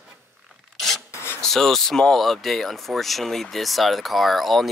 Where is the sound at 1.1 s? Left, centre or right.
Left.